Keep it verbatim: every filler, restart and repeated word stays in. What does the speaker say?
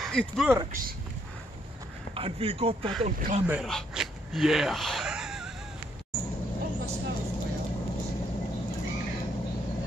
It works! And we got that on camera. Yeah. Onpas hauskoja.